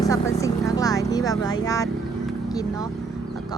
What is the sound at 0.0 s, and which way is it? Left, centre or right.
Speech, centre.